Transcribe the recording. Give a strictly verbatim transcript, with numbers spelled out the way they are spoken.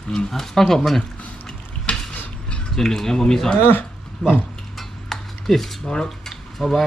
ข้าวสดมันเนี่ย เจนหนึ่งเนี่ยบ่มีสอน บอก พี่ บ่แล้ว เอาไป